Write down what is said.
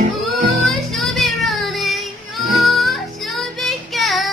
Ooh, I should be running. Ooh, I should be gone.